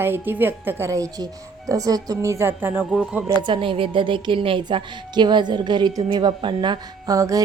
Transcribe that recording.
आहे ती व्यक्त करायची. तसंच तुम्ही जाताना गुळ खोबऱ्याचा नैवेद्य देखील न्यायचा किंवा जर घरी तुम्ही बाप्पांना घरी.